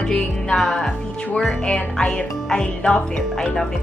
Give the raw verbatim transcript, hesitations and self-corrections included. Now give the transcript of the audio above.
Na feature and I I love it. I love it.